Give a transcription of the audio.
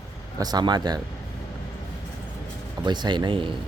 ก็สามารถจะเอาไปใช้ใน